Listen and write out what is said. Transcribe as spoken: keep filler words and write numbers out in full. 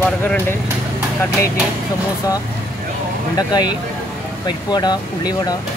ബർഗറുണ്ട്, cutlet, samosa, ഉണ്ടക്കായി, പരിപ്പുവട, ഉള്ളിവട.